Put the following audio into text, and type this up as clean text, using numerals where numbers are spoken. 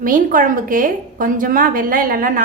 மீன் குழம்புக்கு கொஞ்சமாக வெல்லம் இல்லைன்னா.